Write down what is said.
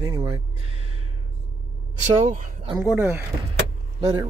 Anyway, so I'm going to let it